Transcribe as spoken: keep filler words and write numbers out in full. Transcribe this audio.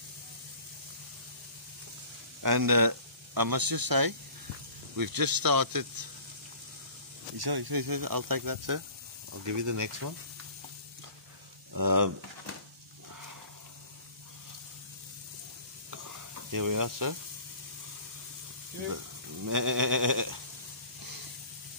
And uh, I must just say, we've just started. Sorry, sorry, sorry, I'll take that, sir. I'll give you the next one. Um, here we are, sir. The,